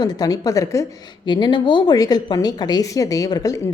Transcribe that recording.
வந்து தணிப்பதற்கு என்னென்னவோ வழிகள் பண்ணி கடைசியாக தேவர்கள் இந்த